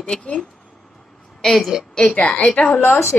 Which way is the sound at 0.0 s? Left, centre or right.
Centre.